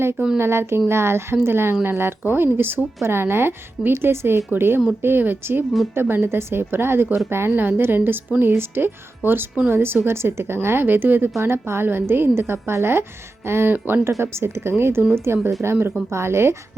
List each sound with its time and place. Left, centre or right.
0.3 s a woman's voice: right
13.7 s speech: right
14.0 s a woman's voice: right